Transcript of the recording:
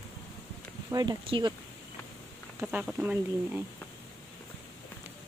Where the cute. Katakot naman din ay.